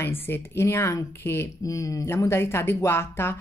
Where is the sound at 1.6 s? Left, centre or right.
Left.